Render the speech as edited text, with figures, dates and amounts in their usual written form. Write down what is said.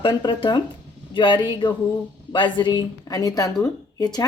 आपण प्रथम ज्वारी, गहू, बाजरी आणि तांदूळ हे छान.